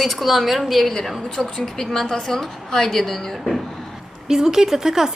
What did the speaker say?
Hiç kullanmıyorum diyebilirim. Bu çok çünkü pigmentasyonlu. Haydi'ye dönüyorum. Biz Buket'le takas.